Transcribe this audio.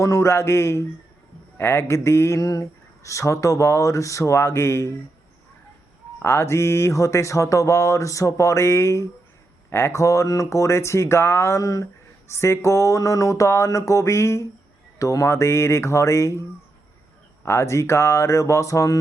অনুরাগে একদিন শতবর্ষ আগে, আজি হতে শতবর্ষ পরে এখন করেছি গান সে কোন নূতন কবি তোমাদের ঘরে। আজিকার বসন্ত।